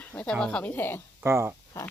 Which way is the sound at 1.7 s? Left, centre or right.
Left.